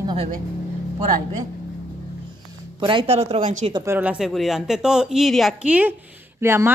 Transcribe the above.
No se ve. Por ahí, ¿ve? Por ahí está el otro ganchito, pero la seguridad ante todo. Y de aquí le amarro.